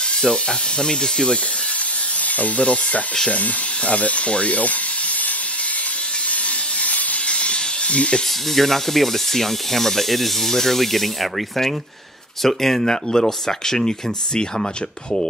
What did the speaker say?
So let me just do like a little section of it for you. You're not gonna be able to see on camera, but it is literally getting everything. So in that little section, you can see how much it pulls.